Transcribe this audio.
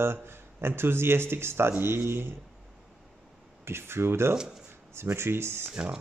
Enthusiastic Study, Befuddle, Symmetry.